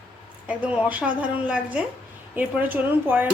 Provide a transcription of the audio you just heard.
একদম অসাধারণ লাগছে। এরপরে চলুন পরের।